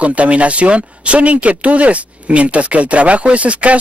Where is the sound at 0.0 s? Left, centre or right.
Right.